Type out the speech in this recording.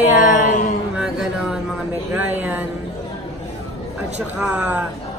Ryan, mga ganon, mga Meg Ryan. At saka,